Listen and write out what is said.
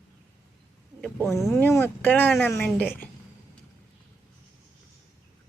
എന്റെ പൊന്നു മക്കളാണ് അമ്മന്റെ.